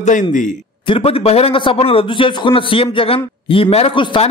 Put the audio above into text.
రద్దయింది. తిరుపతి బహిరంగ సభను రద్దు చేసుకున్న సీఎం జగన్ ఈ మేరకు స్థానిక